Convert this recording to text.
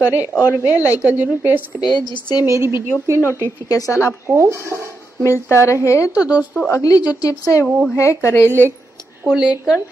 करें और bell icon जरूर प्रेस करें, जिससे मेरी वीडियो की नोटिफिकेशन आपको मिलता रहे। तो दोस्तों, अगली जो टिप्स है वो है करेले को लेकर।